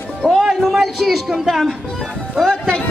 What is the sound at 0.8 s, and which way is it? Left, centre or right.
Speech, centre.